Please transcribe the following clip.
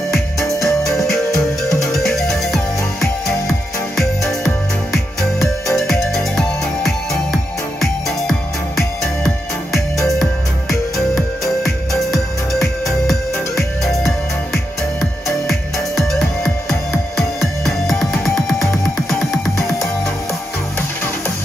(no speech)